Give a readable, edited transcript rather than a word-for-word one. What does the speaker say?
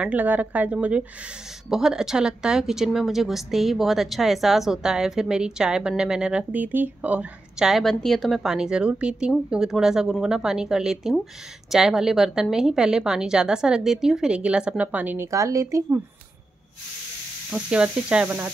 लगा रखा है जो मुझे बहुत अच्छा लगता है। किचन में मुझे घुसते ही बहुत अच्छा एहसास होता है। फिर मेरी चाय बनने मैंने रख दी थी और चाय बनती है तो मैं पानी ज़रूर पीती हूँ, क्योंकि थोड़ा सा गुनगुना पानी कर लेती हूँ। चाय वाले बर्तन में ही पहले पानी ज़्यादा सा रख देती हूँ, फिर एक गिलास अपना पानी निकाल लेती हूँ, उसके बाद फिर चाय बनाती।